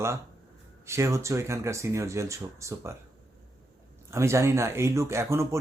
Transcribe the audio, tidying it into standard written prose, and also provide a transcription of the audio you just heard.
সে হচ্ছে ওইখানকার senior jail super. আমি জানি না এই লোক এখনো।